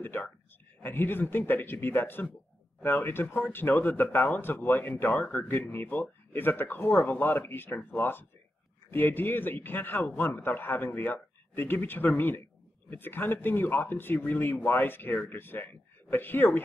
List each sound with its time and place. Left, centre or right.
0.8 s speech: left